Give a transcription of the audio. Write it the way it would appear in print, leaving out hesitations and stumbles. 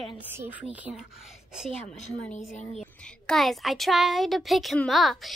And see if we can see how much money's in here. Guys, I tried to pick him up.